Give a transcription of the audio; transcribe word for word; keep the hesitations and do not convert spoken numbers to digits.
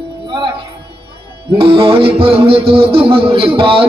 ಗೋಳಿ ಪರ್ದು ತೂತು ಮಂಗಿ.